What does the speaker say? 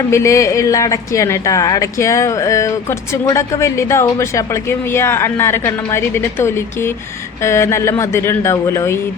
പറമ്പിൽ ഉള്ള അടയ്ക്കയാണ് കേട്ടോ. അടയ്ക്ക കുറച്ചും കൂടെ ഒക്കെ വലുതാവും. പക്ഷെ അപ്പോഴേക്കും ഈ അണ്ണാരക്കണ്ണന്മാർ ഇതിന്റെ തൊലിക്ക് നല്ല മധുരം ഉണ്ടാവുമല്ലോ. ഈ